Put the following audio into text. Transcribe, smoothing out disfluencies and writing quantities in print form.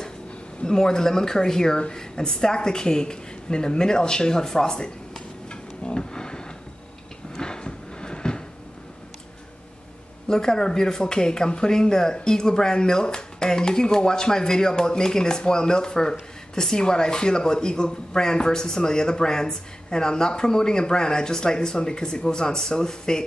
More of the lemon curd here and stack the cake, and in a minute I'll show you how to frost it. Look at our beautiful cake. I'm putting the Eagle brand milk, and you can go watch my video about making this boiled milk to see what I feel about Eagle brand versus some of the other brands. And I'm not promoting a brand, I just like this one because it goes on so thick.